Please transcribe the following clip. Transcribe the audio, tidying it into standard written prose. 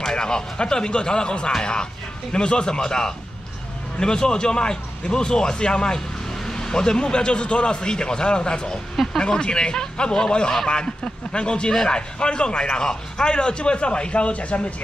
来啦吼，啊，对面阁头头讲啥的哈？你们说什么的？你们说我就卖，你不是说我是要卖？我的目标就是拖到11点，我才让他走。咱讲真的，啊无我有下班。咱讲真的来，啊你讲来啦吼，啊彼个这尾十外伊较好食啥物？